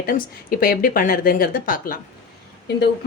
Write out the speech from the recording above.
Items இப்போ எப்படி பண்ணுறதுங்கிறத பார்க்கலாம். இந்த உப்புமா.